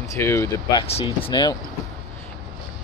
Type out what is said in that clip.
Into the back seats now.